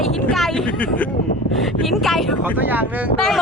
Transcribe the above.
หินไก่ หินไก่ ขอตัวอย่างหนึ่ง แป้ง